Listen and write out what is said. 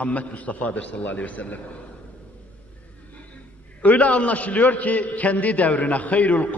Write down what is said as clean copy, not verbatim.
Muhammed Mustafa'dır sallallahu aleyhi ve sellem. Öyle anlaşılıyor ki kendi devrine hayrul.